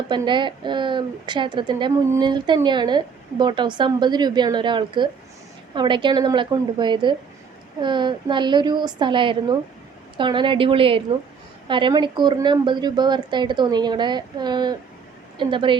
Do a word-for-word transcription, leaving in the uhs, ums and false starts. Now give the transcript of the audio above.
മുത്തപ്പന്റെ ക്ഷേത്രത്തിന്റെ മുന്നിൽ തന്നെയാണ് ബോട്ട് ഹൗസ്. അമ്പത് രൂപയാണ് ഒരാൾക്ക്. അവിടേക്കാണ് നമ്മളെ കൊണ്ടുപോയത്. നല്ലൊരു സ്ഥലമായിരുന്നു, കാണാൻ അടിപൊളിയായിരുന്നു. അരമണിക്കൂറിന് അമ്പത് രൂപ വർത്തായിട്ട് തോന്നി. ഞങ്ങളുടെ എന്താ പറയുക.